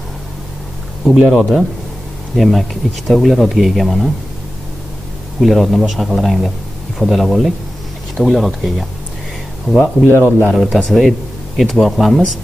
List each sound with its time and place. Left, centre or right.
1.3 s speech: centre
5.4 s speech: centre
9.7 s speech: centre
10.0 s speech: right
10.5 s speech: centre